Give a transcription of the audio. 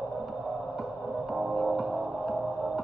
(no speech)